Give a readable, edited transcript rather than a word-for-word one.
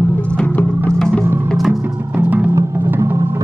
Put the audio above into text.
(no speech)